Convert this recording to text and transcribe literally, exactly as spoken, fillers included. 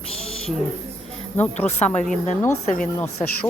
Ще. Ну, трусами він не носить, він носить шорти.